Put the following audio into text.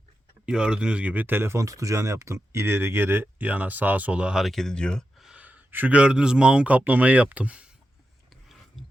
Gördüğünüz gibi telefon tutacağını yaptım. İleri geri yana sağa sola hareket ediyor. Şu gördüğünüz maun kaplamayı yaptım.